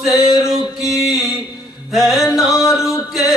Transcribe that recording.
से रुकी है ना रुके।